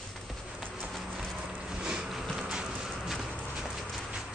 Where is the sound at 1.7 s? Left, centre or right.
Centre.